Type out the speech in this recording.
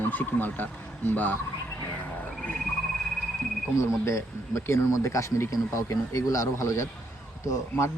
সিকিম মালটা বা কমলার মধ্যে বা কেনুর মধ্যে কাশ্মীরি কেনু, পাও কেনু, এগুলো আরও ভালো জাত। তো মাঠ।